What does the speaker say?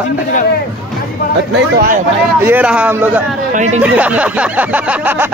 इतना ही तो आया भाई। ये रहा हम लोग। पानी टंकी।